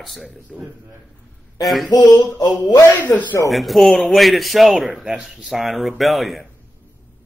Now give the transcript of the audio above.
Say to do. And pulled away the shoulder. And pulled away the shoulder. That's a sign of rebellion.